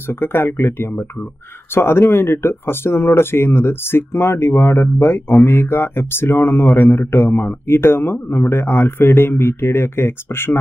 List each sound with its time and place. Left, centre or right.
0.1 s speech: left
6.6 s a man's voice: centre
7.0 s speech: left